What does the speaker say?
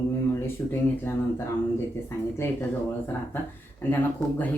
मी म्हणले शूटिंग घेतल्यानंतर आणून देते सांगितलं. इथं जवळच राहतात आणि त्यांना खूप घाई.